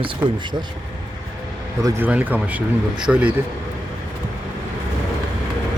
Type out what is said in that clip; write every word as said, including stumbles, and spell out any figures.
Koymuşlar. Ya da güvenlik amaçlı, bilmiyorum. Şöyleydi.